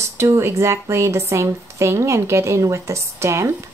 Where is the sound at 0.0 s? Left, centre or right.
Right.